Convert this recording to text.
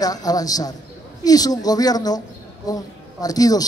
Avanzar. Hizo un gobierno con partidos.